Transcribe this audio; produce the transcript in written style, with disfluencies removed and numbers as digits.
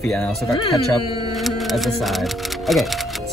And I also got ketchup as a side. Okay.